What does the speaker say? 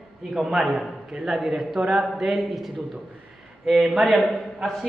Y con Marian, que es la directora del instituto. Marian, ha